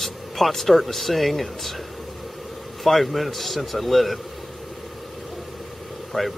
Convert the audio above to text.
Pot's starting to sing. It's 5 minutes since I lit it. Probably